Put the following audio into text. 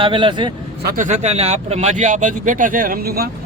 આવેલા છે. સાથે સાથે અને આપણે માજી આ બાજુ બેઠા છે રમજુમાં.